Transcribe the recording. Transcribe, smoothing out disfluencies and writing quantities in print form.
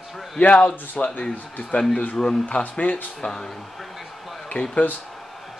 Yeah, I'll just let these defenders run past me. It's fine. Keepers.